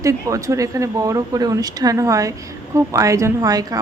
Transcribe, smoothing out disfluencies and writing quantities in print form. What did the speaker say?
প্রত্যেক বছর এখানে বড় করে অনুষ্ঠান হয়, খুব আয়োজন হয়।